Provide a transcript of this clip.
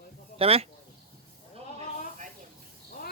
ใช่ไหม